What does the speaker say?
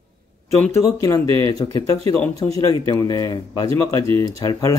좀 뜨겁긴 한데 저 게딱지도 엄청 실하기 때문에 마지막까지 잘 발라.